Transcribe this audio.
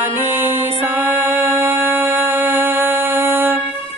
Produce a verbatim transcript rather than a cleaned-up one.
नी सा।